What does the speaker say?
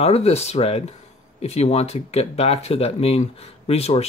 Out of this thread, if you want to get back to that main resource.